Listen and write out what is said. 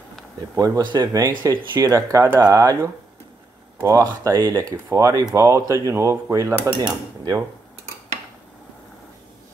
Depois você vem, você tira cada alho, corta ele aqui fora e volta de novo com ele lá para dentro, entendeu?